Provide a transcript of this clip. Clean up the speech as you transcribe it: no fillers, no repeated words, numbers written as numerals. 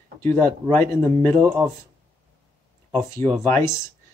Do that right in the middle of your vise.